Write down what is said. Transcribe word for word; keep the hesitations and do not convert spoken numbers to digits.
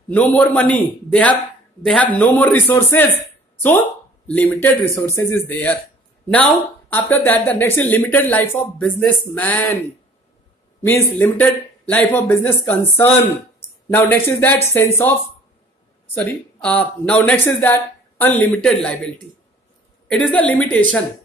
No more money. They have, they have no more resources. So limited resources is there. Now after that, the next is limited life of businessman, means limited life of business concern. Now next is that sense of, sorry, uh, now next is that unlimited liability. It is the limitation.